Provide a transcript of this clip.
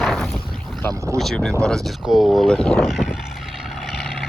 Там кучі, блін, пороздисковували.